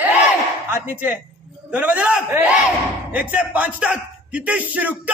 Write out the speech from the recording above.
हाथ नीचे, दोनों बाजू 1 से 5 तक कितनी शुरू।